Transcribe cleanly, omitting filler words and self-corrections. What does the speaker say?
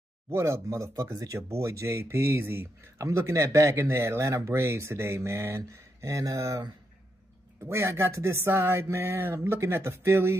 What up, motherfuckers? It's your boy Jay Peezy. I'm looking at back in the Atlanta Braves today, man. And the way I got to this side, man, I'm looking at the Phillies.